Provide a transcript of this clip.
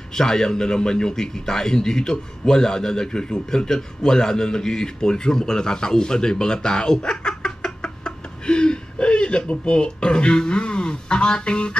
Sayang na naman yung kikitain dito. Wala na nagsusuper chat, wala na nag-i-sponsor, mukhang natatauhan na yung mga tao. Ay, naku po. Nakatingin.